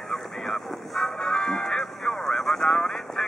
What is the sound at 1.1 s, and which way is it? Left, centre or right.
Music, left.